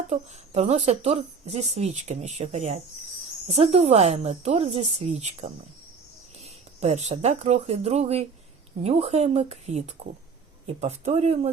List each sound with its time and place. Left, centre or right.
0.1 s speech: right